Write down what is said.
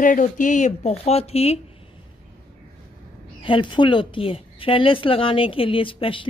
Thread होती है ये बहुत ही हेल्पफुल होती है ट्रेलिस लगाने के लिए स्पेशली।